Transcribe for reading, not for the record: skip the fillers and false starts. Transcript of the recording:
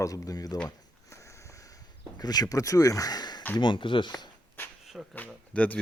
Будемо віддавати. Коротше, працюємо. Дімон, кажи, Що казати? Де твій